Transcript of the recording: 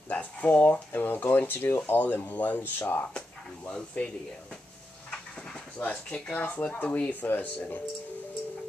That's 4, and we're going to do all in one shot, in one video. So let's kick off with the Wii version.